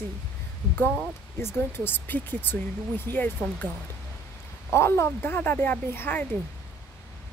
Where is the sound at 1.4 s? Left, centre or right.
Left.